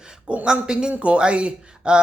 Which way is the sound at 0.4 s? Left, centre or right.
Right.